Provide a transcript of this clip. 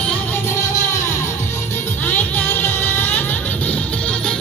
Sampai ke bawah. Naik ke atas.